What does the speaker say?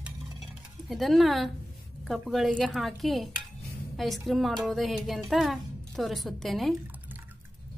ಇದನ್ನು ಕಪ್ಗಳಿಗೆ ಹಾಕಿ ice cream ಮಾಡುವುದು ಹೇಗೆ ಅಂತ ತೋರಿಸುತ್ತೇನೆ.